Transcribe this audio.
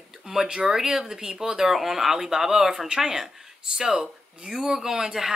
Majority of the people that are on Alibaba are from China. So you are going to